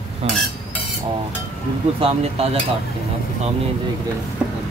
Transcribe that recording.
हाँ। और बिल्कुल सामने ताज़ा काटते हैं, आपको सामने देख रहे हैं।